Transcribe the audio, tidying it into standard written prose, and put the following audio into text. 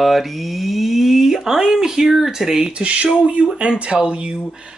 I'm here today to show you and tell you